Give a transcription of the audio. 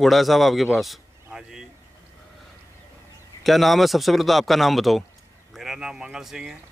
घोड़ा है साहब आपके पास? हाँ जी। क्या नाम है? सबसे पहले तो आपका नाम बताओ। मेरा नाम मंगल सिंह है।